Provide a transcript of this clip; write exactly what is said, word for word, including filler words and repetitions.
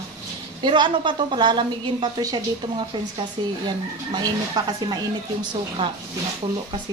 Pero ano pa to, palalamigin pa to siya dito mga friends kasi yan, mainit pa kasi mainit yung suka. Pinakulo kasi.